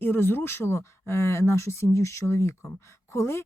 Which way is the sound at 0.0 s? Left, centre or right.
Left.